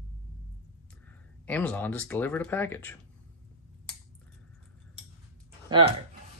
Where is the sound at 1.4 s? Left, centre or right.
Centre.